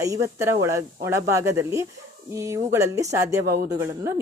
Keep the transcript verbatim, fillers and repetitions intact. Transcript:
ಐವತ್ತರ ಒಳ ಒಳಭಾಗದಲ್ಲಿ ಈ ಇವುಗಳಲ್ಲಿ ಸಾಧ್ಯವಾಗುವುದುಗಳನ್ನು.